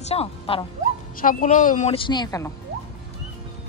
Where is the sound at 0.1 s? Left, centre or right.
Centre.